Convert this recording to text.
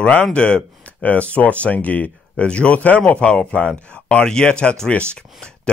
Around the Svartsengi geothermal power plant are yet at risk. The